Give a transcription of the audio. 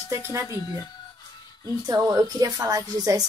Aqui na Bíblia. Então, eu queria falar que José.